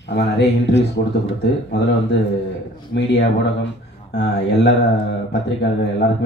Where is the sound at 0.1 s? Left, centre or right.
Left.